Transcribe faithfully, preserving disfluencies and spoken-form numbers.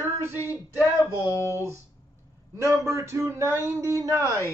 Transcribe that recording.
Jersey Devils, number two ninety-nine.